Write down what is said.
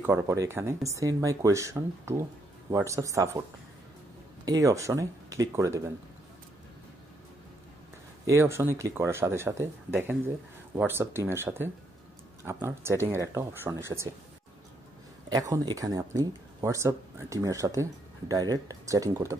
করার পরে এখানে send my question to WhatsApp support এই অপশনে ক্লিক করে দেবেন। এই অপশনে ক্লিক করার সাথে সাথে দেখেন যে হোয়াটসঅ্যাপ টিমের সাথে আপনার চ্যাটিংয়ের একটা অপশন এসেছে। এখন এখানে আপনি হোয়াটসঅ্যাপ টিমের সাথে ডাইরেক্ট চ্যাটিং করতে